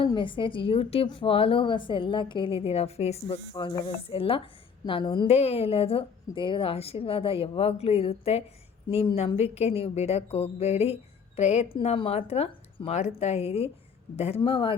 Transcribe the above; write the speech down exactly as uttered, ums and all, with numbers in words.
Message YouTube followers ಎಲ್ಲ ಕೇಳಿದ್ದೀರಾ, Facebook followers ಎಲ್ಲ, ನಾನು ಒಂದೇ ಹೇಳೋದು, ದೇವರ ಆಶೀರ್ವಾದ ಯಾವಾಗಲೂ ಇರುತ್ತೆ. ನಿಮ್ಮ ನಂಬಿಕೆ ನೀವು ಬಿಡೋಕ್ಕೆ ಹೋಗಬೇಡಿ, ಪ್ರಯತ್ನ ಮಾತ್ರ ಮಾಡ್ತಾಯಿರಿ, ಧರ್ಮವಾಗಿ.